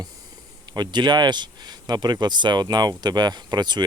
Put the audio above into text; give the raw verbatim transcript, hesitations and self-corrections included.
Відділяєш, наприклад, все, одна у тебе працює.